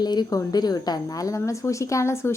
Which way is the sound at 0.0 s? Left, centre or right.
Left.